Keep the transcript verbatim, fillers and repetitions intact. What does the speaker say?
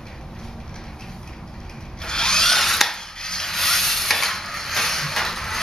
(no speech)